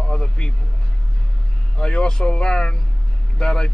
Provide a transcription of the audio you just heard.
Other people. I also learned that I